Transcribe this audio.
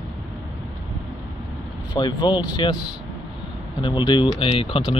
5 volts, yes. And then we'll do a continuity.